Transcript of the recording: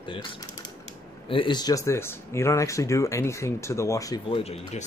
This. It's just this. You don't actually do anything to the Washley Voyager. You just